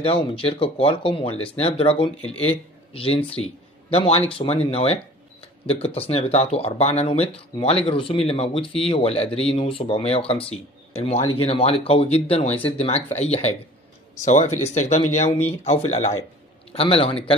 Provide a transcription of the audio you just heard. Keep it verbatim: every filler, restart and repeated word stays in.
ده ومن شركة كوالكوم وال Snapdragon ال ثمانية Gen ثلاثة. ده معالج ثماني النواة، دقة التصنيع بتاعته أربعة نانومتر. المعالج الرسومي اللي موجود فيه هو ال Adreno سبعمية وخمسين. المعالج هنا معالج قوي جدا وهيسد معاك في أي حاجة، سواء في الاستخدام اليومي أو في الألعاب. أما لو هنتكلم.